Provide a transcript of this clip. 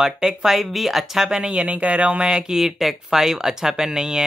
Take 5 भी अच्छा pen है, ये नहीं कह रहा हूँ मैं कि टेक 5 अच्छा पेन नहीं है।